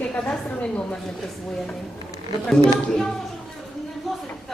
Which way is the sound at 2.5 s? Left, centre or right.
Centre.